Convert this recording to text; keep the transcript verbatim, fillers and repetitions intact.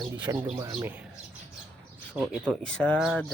Hindi siya dumami. So ito isa,